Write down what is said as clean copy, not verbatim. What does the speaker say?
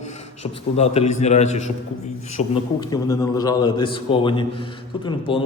Щоб складати різні речі, щоб на кухні вони не лежали, а десь сховані. Тут він планує.